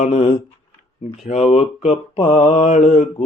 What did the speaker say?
घ्याव कपाळ.